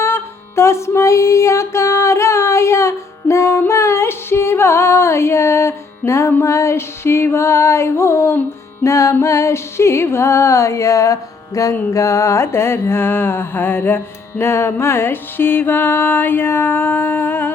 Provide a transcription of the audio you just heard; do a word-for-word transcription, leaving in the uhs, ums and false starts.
ತಸ್ಮೈ ಯಕಾರಾಯ ನಮಃ ಶಿವಾಯ. ನಮಃ ಶಿವಾಯ ಓಂ ನಮಃ ಶಿವಾಯ. ಗಂಗಾಧರ ಹರ ನಮಃ ಶಿವಾಯ.